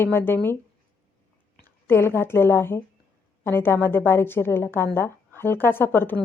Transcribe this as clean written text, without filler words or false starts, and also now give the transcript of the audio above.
मध्ये मी तेल घातलेलं आहे आणि त्यामध्ये बारीक चिरलेला कांदा हलकासा परतून.